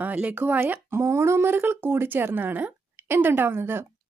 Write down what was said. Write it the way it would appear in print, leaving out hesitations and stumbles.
ലഘുവായ മോണോമറുകൾ കൂടിച്ചേർന്നാണ് എന്തുണ്ടാവുന്നത്?